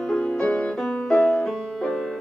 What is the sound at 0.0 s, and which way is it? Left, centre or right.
Music, centre.